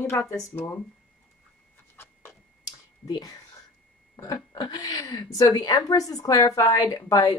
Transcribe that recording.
About this moon. So the Empress is clarified by